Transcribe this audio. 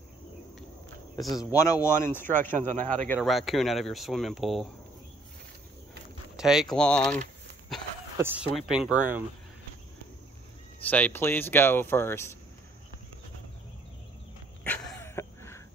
This is 101 instructions on how to get a raccoon out of your swimming pool. Take long sweeping broom. Say, please go first.